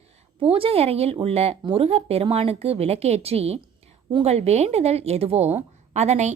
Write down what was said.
பூஜை அறையில் உள்ள முருகப்பெருமானுக்கு விளக்கேற்றி உங்கள் வேண்டுதல் எதுவோ அதனை